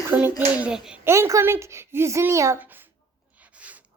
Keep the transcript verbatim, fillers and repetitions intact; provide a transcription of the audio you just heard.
Komik değildi. En komik yüzünü yap.